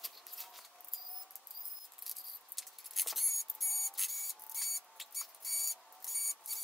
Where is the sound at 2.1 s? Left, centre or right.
Centre.